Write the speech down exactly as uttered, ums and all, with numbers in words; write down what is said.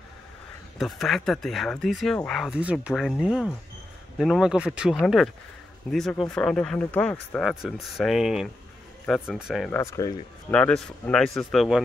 The fact that they have these here, wow, these are brand new. They normally go for two hundred. These are going for under a hundred bucks. That's insane. That's insane. That's crazy. Not as nice as the one.